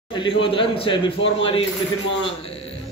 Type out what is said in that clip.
اللي هو تغمسه بالفورمالين مثل ما.